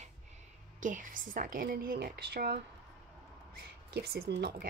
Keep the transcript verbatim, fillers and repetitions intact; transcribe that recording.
Gifts, is that getting anything extra? Gifts is not getting.